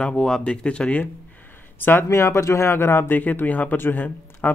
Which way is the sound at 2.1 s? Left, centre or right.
Left.